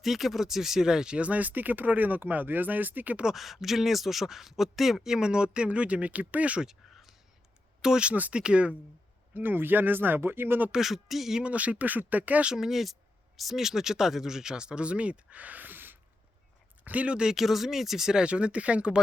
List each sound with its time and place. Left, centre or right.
0.0 s speech: centre
1.2 s speech: right
3.3 s speech: centre; by 6.6 s right
6.9 s whispering: centre
7.8 s speech: centre
9.3 s speech: right
10.7 s speech: centre
11.4 s speech: right
12.5 s speech: centre; by 16.0 s right
16.8 s speech: right
17.1 s speech: right
17.3 s speech: centre
18.2 s speech: right